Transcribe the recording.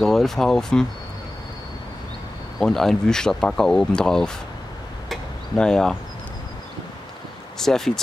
Geröllhaufen und ein wüster Bagger obendrauf. Naja, sehr viel.